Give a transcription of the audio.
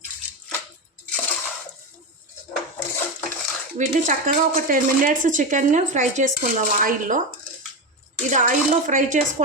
వీటిని చక్కగా ఒక 10 మినిట్స్ చికెన్ని ఫ్రై చేసుకుందాం ఆయిల్లో. ఇది ఆయిల్లో ఫ్రై చేసుకో.